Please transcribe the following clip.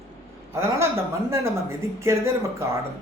அதனால் அந்த மண்ணை நம்ம மிதிக்கிறதே நமக்கு ஆனந்தம்.